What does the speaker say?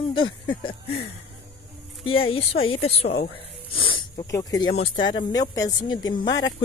E é isso aí, pessoal. O que eu queria mostrar era meu pezinho de maracujá.